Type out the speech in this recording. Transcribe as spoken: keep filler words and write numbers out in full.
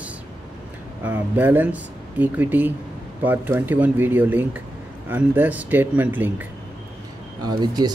Uh, balance equity part twenty-one video link and the statement link, uh, which is.